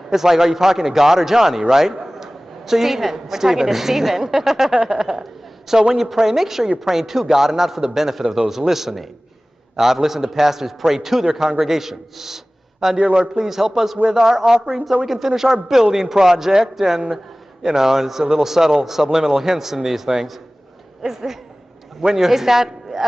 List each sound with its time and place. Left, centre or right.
0.1 s a man's voice: centre
4.7 s speech: right
5.0 s a man's voice: centre
13.1 s a man's voice: right
13.4 s a man's voice: centre
21.1 s a man's voice: centre